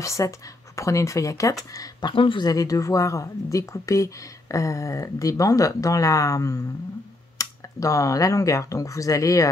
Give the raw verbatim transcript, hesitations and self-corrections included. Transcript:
Sept, vous prenez une feuille A quatre. Par contre, vous allez devoir découper euh, des bandes dans la, dans la longueur. Donc, vous allez